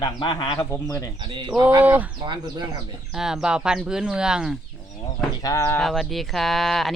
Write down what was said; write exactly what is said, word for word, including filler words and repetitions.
ดังมาหาครับผมมือนี่ อันนี้ โอ้ บอพันธุ์พื้นเมืองครับนี่ อ่าบ่าวพันธุ์พื้นเมือง โอ้สวัสดีครับ สวัสดีค่ะอัน